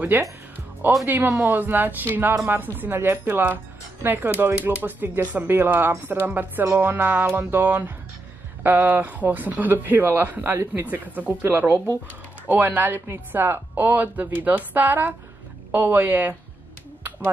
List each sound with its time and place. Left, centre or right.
0.1 s speech: right